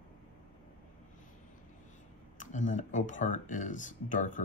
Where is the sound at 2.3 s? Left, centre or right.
Left.